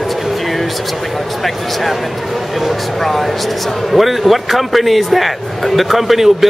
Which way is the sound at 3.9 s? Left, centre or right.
Centre.